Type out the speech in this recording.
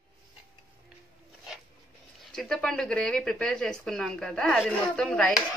చింతపండు gravy prepare చేసుకున్నాం కదా, అది మొత్తం రైస్.